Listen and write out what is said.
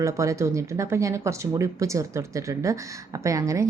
പോലെ തോന്നിയിട്ടുണ്ട്. അപ്പോൾ ഞാൻ കുറച്ചും കൂടി ഉപ്പ് ചേർത്ത് കൊടുത്തിട്ടുണ്ട്. അപ്പോൾ അങ്ങനെ.